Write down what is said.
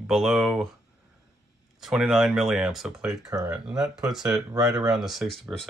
Below 29 milliamps of plate current, and that puts it right around the 60%